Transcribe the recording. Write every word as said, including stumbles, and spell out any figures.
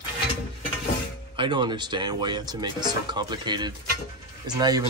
I don't understand why you have to make it so complicated. It's not even